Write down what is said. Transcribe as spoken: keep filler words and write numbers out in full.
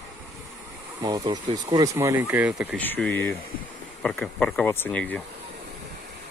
Мало того, что и скорость маленькая, так еще и парковаться негде.